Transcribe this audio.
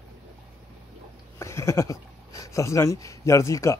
さすがにやりすぎか。